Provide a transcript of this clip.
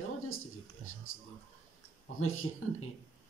Justifications. ඉතින් මම කියන්නේ.